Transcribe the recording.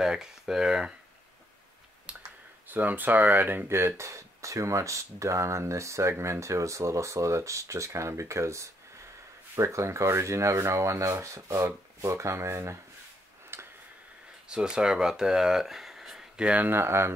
Back there. So I'm sorry I didn't get too much done on this segment. It was a little slow. That's just kind of because Bricklink orders, you never know when those will come in. So sorry about that. Again, I'm